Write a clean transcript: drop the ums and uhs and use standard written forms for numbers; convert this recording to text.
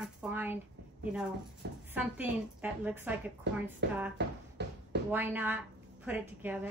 Find, you know, something that looks like a cornstalk. Why not put it together?